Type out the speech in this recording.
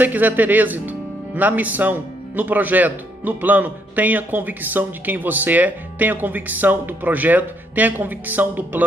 Quiser ter êxito na missão, no projeto, no plano, tenha convicção de quem você é, tenha convicção do projeto, tenha convicção do plano.